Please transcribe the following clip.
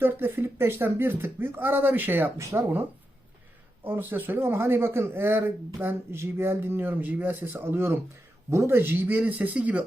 4 ile Flip 5'ten bir tık büyük. Arada bir şey yapmışlar onu. Onu size söyleyeyim ama hani bakın, eğer ben JBL dinliyorum, JBL sesi alıyorum. Bunu da JBL'in sesi gibi.